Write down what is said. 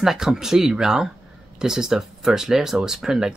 It's not completely round. This is the first layer, so it's printed like